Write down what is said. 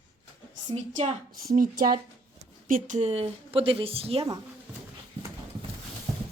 Сміття. Сміття під. Подивись, Єва.